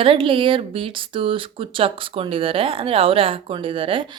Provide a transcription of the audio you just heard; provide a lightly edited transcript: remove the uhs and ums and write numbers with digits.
ಎರಡು ಲೇಯರ್ ಬೀಡ್ಸ್ದು ಕುಚ್ಚು ಹಾಕ್ಸ್ಕೊಂಡಿದ್ದಾರೆ, ಅಂದರೆ ಅವರೇ ಹಾಕ್ಕೊಂಡಿದ್ದಾರೆ.